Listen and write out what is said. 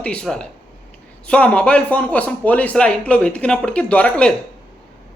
తీసుకురాలేదు. సో ఆ mobile phone కోసం పోలీసులు ఆ ఇంట్లో వెతికినప్పటికీ దొరకలేదు.